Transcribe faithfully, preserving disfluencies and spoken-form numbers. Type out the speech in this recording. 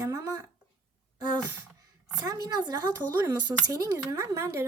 Ama öf, sen biraz rahat olur musun? Senin yüzünden ben de